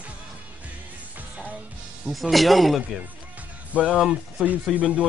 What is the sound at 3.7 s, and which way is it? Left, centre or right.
Speech, right.